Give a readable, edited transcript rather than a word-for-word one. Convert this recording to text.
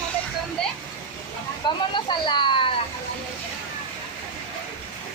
¿Dónde? Vámonos a la.